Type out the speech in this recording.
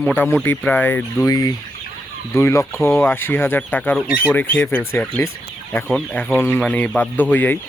মোটামুটি প্রায় 2,80,000 টাকার উপরে খেয়ে ফেলছে অ্যাটলিস্ট। এখন মানে বাধ্য হইয়াই।